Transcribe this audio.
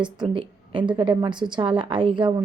చేస్తుంది. ఎందుకంటే మనసు చాలా హాయిగా.